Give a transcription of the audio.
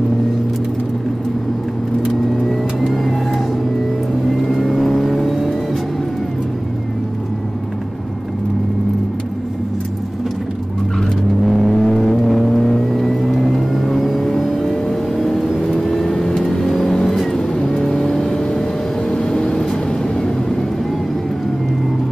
(no speech)